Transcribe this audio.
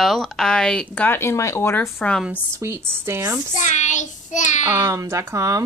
I got in my order from SweetStamps.com.